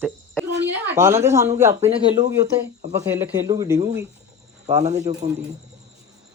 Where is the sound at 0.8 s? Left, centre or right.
Centre.